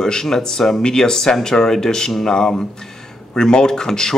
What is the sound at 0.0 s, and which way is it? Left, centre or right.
A man's voice, centre.